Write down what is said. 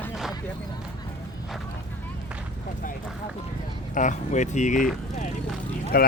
อ่ะเวที กำลัง